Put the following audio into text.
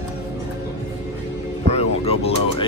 Probably won't go below